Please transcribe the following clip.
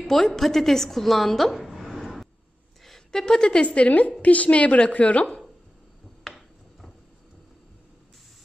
Boy patates kullandım. Ve patateslerimi pişmeye bırakıyorum.